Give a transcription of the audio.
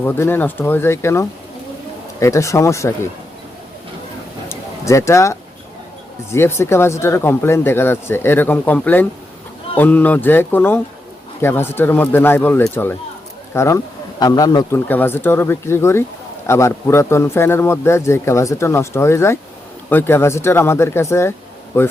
দিনে নষ্ট হয়ে যায় কেন? এটা সমস্যা কি? যেটা জিএফসি ক্যাপাসিটরের কমপ্লেন দেখা যাচ্ছে, এরকম কমপ্লেন অন্য যে কোনো ক্যাপাসিটরের মধ্যে নাই বললে চলে। কারণ আমরা নতুন ক্যাপাসিটরও বিক্রি করি, আবার পুরাতন ফ্যানের মধ্যে যে ক্যাপাসিটর নষ্ট হয়ে যায় ওই ক্যাপাসিটর আমাদের কাছে ওই।